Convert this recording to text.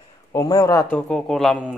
Omahe ora adoh kok kolam.